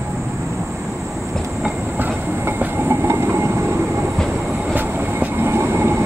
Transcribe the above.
(no speech)